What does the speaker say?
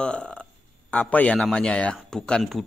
apa ya namanya ya, bukan.